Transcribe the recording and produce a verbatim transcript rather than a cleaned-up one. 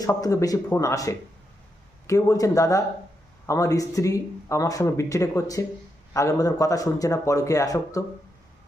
সবথেকে বেশি ফোন আসে। কেউ বলছেন, দাদা আমার স্ত্রী আমার সঙ্গে বিট্টে করছে, আগের মতন কথা শুনছে না, পরকীয়ায় আসক্ত।